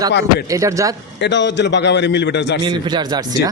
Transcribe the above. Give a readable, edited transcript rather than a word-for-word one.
Perfect. এটার জাত? এটা হচ্ছে বাঘাবাড়ি মিল্কভিটার জার্সি। মিল্কভিটার জার্সি না?